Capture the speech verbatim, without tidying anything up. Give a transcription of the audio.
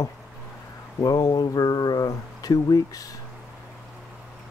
Well over uh, two weeks.